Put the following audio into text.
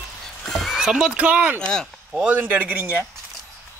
சம்பத் கான். போதுன்ட்டு எடுக்கிறீங்க.